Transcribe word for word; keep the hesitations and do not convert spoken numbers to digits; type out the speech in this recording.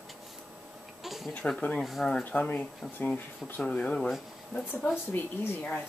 You try putting her on her tummy and seeing if she flips over the other way. That's supposed to be easier, I